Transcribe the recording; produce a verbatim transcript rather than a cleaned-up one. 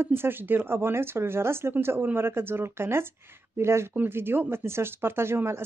ما تنساوش ديروا abonner وتفعلوا الجرس لو كنتوا أول مرة كتزوروا القناة، وإلا عجبكم الفيديو ما تنساوش تبارطاجيوه مع.